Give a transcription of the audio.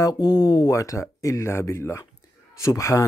quwwata illa billah. Subhana.